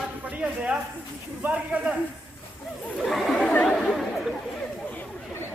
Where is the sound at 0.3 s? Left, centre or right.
Right.